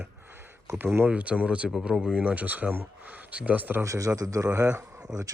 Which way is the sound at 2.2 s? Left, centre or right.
Centre.